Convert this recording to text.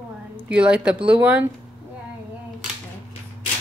You like the blue one? Yeah, I like it.